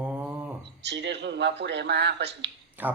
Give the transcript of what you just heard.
สิได้ฮู้ว่าผู้ใดมา ว่าซั่น ครับ